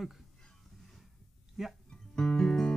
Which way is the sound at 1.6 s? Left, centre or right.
Centre.